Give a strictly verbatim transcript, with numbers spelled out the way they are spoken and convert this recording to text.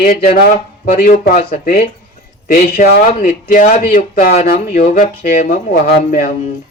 ಯೇ ಜನ ಪರ್ಯುಪಾಸತೆ ತೇಷಾಂ ನಿತ್ಯಾಭಿಯುಕ್ತಾನಂ ಯೋಗಕ್ಷೇಮಂ ವಹಾಮ್ಯಹಂ.